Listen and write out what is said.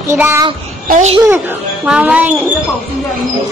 Kita mama.